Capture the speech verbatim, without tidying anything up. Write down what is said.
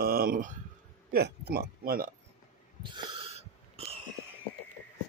Um, yeah, come on, why not?